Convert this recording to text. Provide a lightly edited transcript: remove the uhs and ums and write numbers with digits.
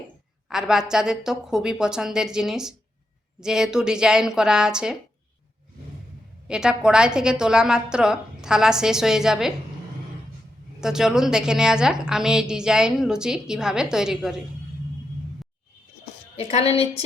আর বাচ্চাদের তো খুবই পছন্দের জিনিস, যেহেতু ডিজাইন করা আছে। এটা কড়াই থেকে তোলা মাত্র থালা শেষ হয়ে যাবে। তো চলুন দেখে নেওয়া যাক আমি এই ডিজাইন লুচি কিভাবে তৈরি করি। এখানে নিচ্ছি।